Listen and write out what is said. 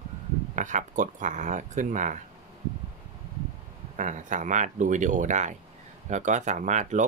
นะครับ กดขวาขึ้นมา สามารถดูวิดีโอได้ แล้วก็สามารถลบ